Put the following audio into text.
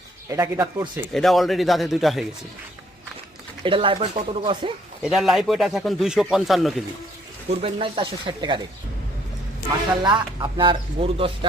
এটা কি দাঁত পড়ছে? এটা অলরেডি দাঁতে দুইটা হয়ে গেছে। এটা লাইফ ওয়েট কতটুকু আছে? এটা লাইফ ওয়েট আছে এখন 255 কেজি। করবেন নাই 460 টাকা রেট। মাশাল্লাহ, আপনার গরু 10টা।